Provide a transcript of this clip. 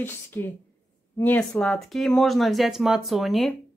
Не сладкий. Можно взять мацони.